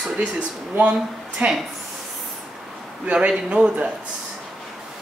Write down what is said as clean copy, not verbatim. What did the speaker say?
So this is 1/10. We already know that.